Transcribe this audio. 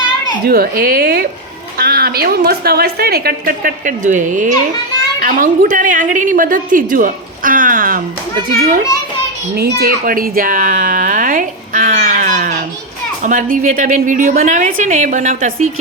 જુઓ, એ આમ એવો મસ્ત અવાજ થાય ને, cut cut cut cut. જુઓ, એ આમ અંગૂઠાની આંગળીની મદદથી જુઓ આમ. પછી જુઓ, નીચે પડી જાય આમ. અમારા દિવ્યતાબેન વિડીયો બનાવે છે ને, એ બનાવતા શીખે.